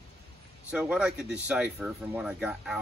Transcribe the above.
So what I could decipher from what I got out